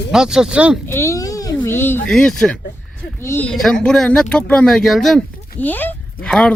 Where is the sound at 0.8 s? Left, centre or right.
Left.